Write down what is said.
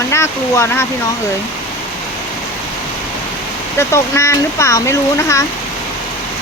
มันน่ากลัวนะคะ พี่น้องเอ๋ย จะตกนานหรือเปล่าไม่รู้นะคะ